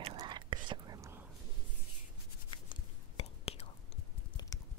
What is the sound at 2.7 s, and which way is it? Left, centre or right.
Whispering, left.